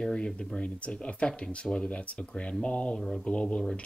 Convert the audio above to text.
Area of the brain it's affecting. So whether that's a grand mal or a global or a